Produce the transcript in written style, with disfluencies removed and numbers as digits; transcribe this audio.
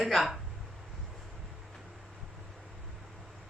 จ้ะ